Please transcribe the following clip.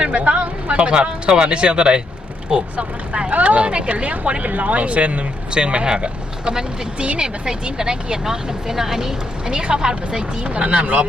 มันบ่ต้อง มัน ข้าวผัด ข้าวผัดนี่เสี้ยงเต้าใด โอ้ 2,000 ปลาย เออ ในก๋านเลี้ยงคนนี่เป๋นร้อย ขนมเส้นเสี้ยงไม่หักอะ ก็มันเป๋นจีนเนี่ย บ่ใส่จีนก็น่าเกลียดเนาะ ขนมเส้นเนาะ อันนี้ข้าวผัดบ่ใส่จีนก็ น้ำรอ